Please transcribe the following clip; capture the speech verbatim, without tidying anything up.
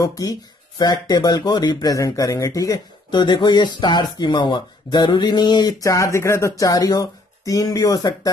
की fact table को represent करेंगे, ठीक है। तो देखो ये स्टार स्कीमा हुआ, जरूरी नहीं है ये चार दिख रहा है तो चार ही हो, तीन भी हो सकता है।